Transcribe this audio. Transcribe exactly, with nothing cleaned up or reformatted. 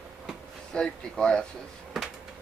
Safety glasses.